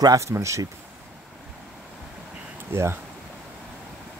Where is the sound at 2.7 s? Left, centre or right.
Right.